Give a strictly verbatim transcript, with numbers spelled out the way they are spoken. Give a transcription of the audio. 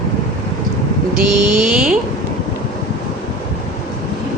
D.